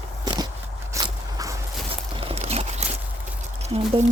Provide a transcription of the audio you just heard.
หาเบิ่ง